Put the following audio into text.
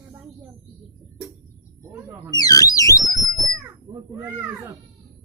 ও Kulai.